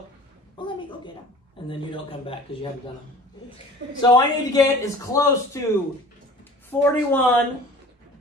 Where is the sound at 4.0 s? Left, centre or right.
Centre.